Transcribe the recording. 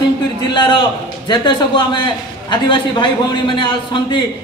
ଜଗତସିଂହପୁର ଜିଲ୍ଲାର ଯେତେ ସବୁ ଆମେ ଆଦିବାସୀ ଭାଇ ଭଉଣୀମାନେ ଅଛନ୍ତି।